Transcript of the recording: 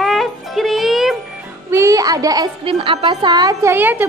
Es krim. Wih, ada es krim apa saja ya?